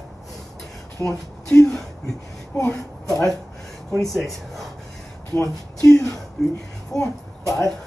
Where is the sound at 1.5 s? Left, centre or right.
Centre.